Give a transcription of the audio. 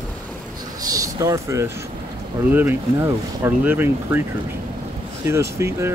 Starfish are living, no, are living creatures. See those feet there?